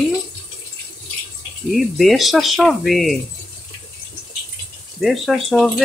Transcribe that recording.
E deixa chover. Deixa chover.